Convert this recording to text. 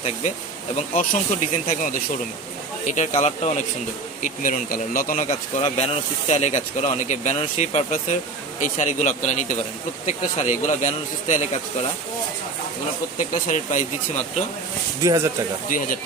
থাকবে এবং অসংখ্য ডিজাইন থাকবে আমাদের শোরুমে। এটার কালারটা অনেক সুন্দর, ইট মেরুন কালার, লতানো কাজ করা, বেনারসি স্টাইলে কাজ করা। অনেকে বেনারসি পারপাসে এই শাড়িগুলো আপনারা নিতে পারেন। প্রত্যেকটা শাড়ি এগুলো বেনারসি স্টাইলে কাজ করা। এগুলো প্রত্যেকটা শাড়ির প্রাইস দিচ্ছি মাত্র 2000 টাকা। 2000।